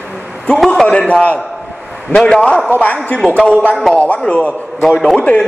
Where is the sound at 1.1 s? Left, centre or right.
Left.